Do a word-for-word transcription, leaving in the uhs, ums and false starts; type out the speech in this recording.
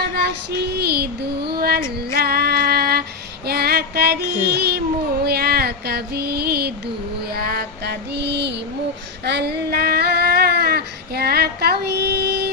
রাশিদু আল্লাহ, ইয়া কারিমু ইয়া কাবিদু ইয়া কাদিমু আল্লাহ, ইয়া কাউই।